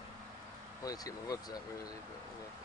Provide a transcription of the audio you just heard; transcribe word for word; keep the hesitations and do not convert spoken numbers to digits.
I need to get my rods out really, but.